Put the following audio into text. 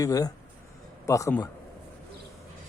Ve bakımı.